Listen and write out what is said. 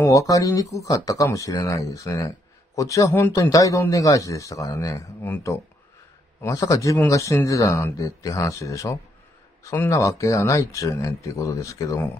もう分かりにくかったかもしれないですね。こっちは本当に大どんでん返しでしたからね。本当。まさか自分が死んでたなんてって話でしょ。そんなわけがないっちゅうねんっていうことですけども。